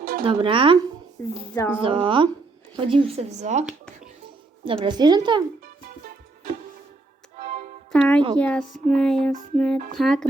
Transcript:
Dobra. Zoo. Zoo. Chodzimy sobie w zoo. Dobra, zwierzęta. Tak, O. jasne, jasne. Tak.